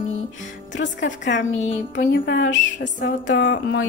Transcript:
truskawkami, ponieważ są to moje